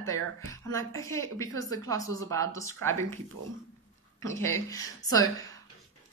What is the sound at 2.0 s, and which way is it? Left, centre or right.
Speech, right.